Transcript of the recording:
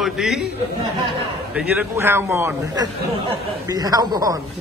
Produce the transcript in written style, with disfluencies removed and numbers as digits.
Tí. Hình như nó cũng hao mòn. Bị hao mòn.